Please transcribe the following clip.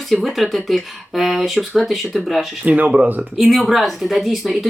Витратити, щоб сказати, що ти брешеш. І не образити. І не образити, да, дійсно. І